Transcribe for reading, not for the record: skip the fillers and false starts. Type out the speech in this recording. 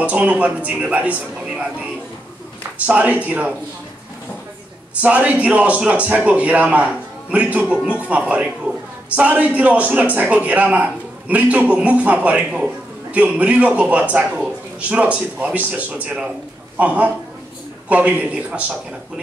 बचाउनु पर्ने जिम्मेवारी छ कविमाथि। चारैतिर असुरक्षाको घेरामा मृत्युको मुखमा परेको, चारैतिर असुरक्षाको घेरामा मृत्युको मुखमा परेको त्यो मृगको बच्चाको सुरक्षित भविष्य सोचेर कविले लेख्न सकेन कुनै।